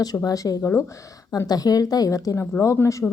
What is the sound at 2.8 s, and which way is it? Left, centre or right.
Speech, left.